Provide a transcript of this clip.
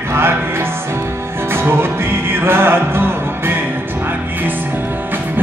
भागिसी सोती रातों में जागिसी।